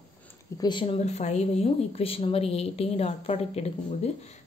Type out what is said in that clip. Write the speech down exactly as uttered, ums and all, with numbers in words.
Equation number ஃபைவையும் equation number எயிட்டையும் dot product எடுக்கும்போது.